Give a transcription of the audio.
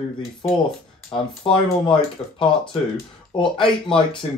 The fourth and final mic of part two, or 8 mics in